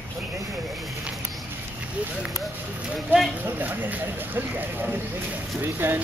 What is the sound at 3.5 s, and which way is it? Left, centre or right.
Speech, right.